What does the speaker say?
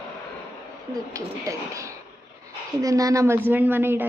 ಇದು ಕ್ಯೂಟಾಗಿದೆ. ಇದನ್ನು ನಮ್ಮ ಹಸ್ಬೆಂಡ್ ಮನೆ ಇಡ.